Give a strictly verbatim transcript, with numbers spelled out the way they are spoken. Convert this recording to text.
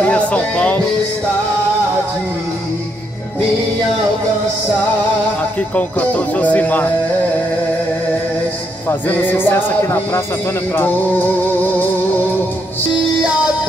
São Paulo. Aqui com o cantor Josimar, fazendo sucesso aqui na Praça Antônio Prado.